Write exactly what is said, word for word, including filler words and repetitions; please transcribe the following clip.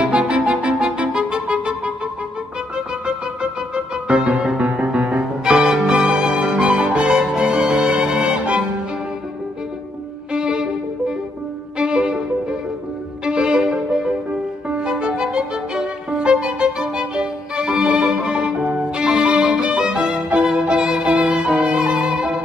(no speech)